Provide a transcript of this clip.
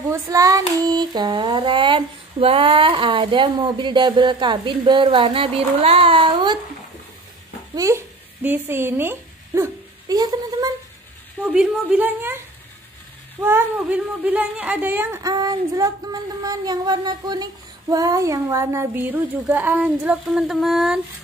Buslani, keren. Wah, ada mobil double kabin berwarna biru laut. Wih, di sini, loh, lihat teman-teman, mobil-mobilannya. Wah, mobil-mobilannya ada yang anjlok teman-teman, yang warna kuning. Wah, yang warna biru juga anjlok teman-teman.